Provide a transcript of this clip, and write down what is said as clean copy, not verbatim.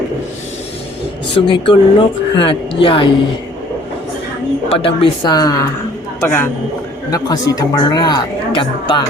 สุไหงโกลกหาดใหญ่ ปะดังเบซา ตรัง นครศรีธรรมราช กันตัง